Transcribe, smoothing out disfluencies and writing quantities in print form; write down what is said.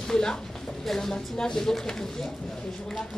De là, il y a la matinale de l'autre côté, le journal.